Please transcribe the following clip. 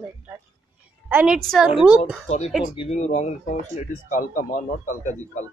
And it's a roop. Sorry for giving you wrong information. It is Kalka Ma, not Kalkaji. Kalka.